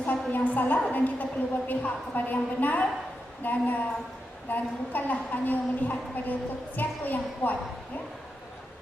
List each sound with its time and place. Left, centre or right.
0.0 s a woman's voice: left